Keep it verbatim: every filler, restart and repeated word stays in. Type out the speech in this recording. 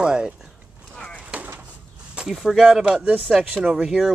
What? You forgot about this section over here.